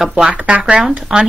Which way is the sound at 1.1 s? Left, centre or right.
Centre.